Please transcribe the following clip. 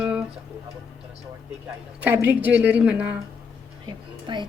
Fabric jewellery म्हणा, हे.